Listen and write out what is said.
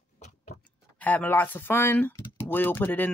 Having lots of fun. We'll put it in.